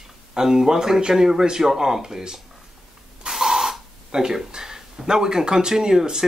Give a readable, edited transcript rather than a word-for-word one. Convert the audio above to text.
And one thing, can you raise your arm, please? Thank you. Now we can continue.